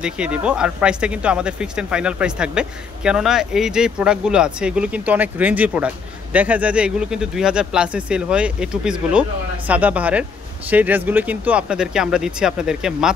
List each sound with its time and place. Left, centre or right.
0.0 s speech: centre